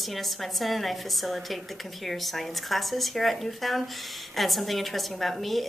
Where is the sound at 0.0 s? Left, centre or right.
Centre.